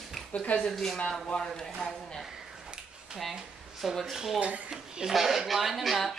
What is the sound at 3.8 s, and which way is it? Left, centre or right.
Cutlery, centre.